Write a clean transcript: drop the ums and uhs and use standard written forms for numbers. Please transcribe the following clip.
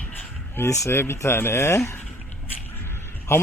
Melisa'ya bir tane.